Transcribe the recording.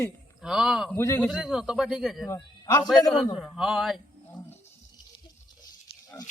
হ্যাঁ। বুঝে গেছি। বুঝলিস না, তবে ঠিক আছে। আসছি তাহলে বন্ধু। হ্যাঁ, আয়।